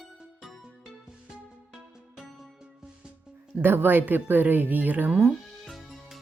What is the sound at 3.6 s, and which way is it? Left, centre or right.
Speech, right.